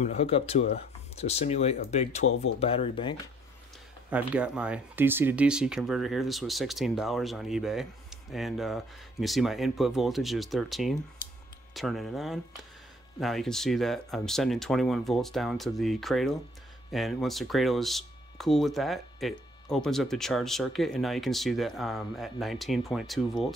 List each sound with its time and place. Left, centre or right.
0.0 s speech: left
4.1 s speech: centre